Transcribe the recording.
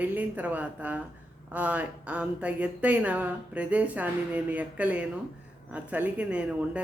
వెళ్ళిన తర్వాత అంత ఎత్తైన ప్రదేశాన్ని నేను ఎక్కలేను, ఆ చలికి నేను.